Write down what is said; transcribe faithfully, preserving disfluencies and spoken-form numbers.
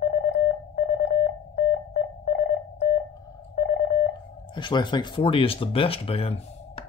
Actually, I think forty is the best band.